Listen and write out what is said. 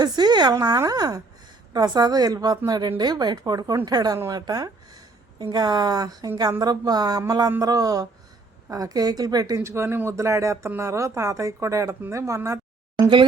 వాళ్ళ నాన్న ప్రసాద్ వెళ్ళిపోతున్నాడండి, బయట పడుకుంటాడు అనమాట. ఇంకా ఇంకా అందరూ అమ్మలందరూ కేకులు పెట్టించుకొని ముద్దులు ఆడేస్తున్నారు. తాతయ్యకి కూడా ఎడుతుంది. మొన్న అంకుల్.